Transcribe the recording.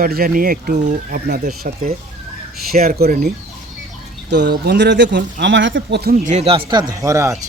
নিয়ে একটু আপনাদের সাথে শেয়ার করে নিই। তো বন্ধুরা দেখুন, আমার হাতে প্রথম যে গাছটা ধরা আছে।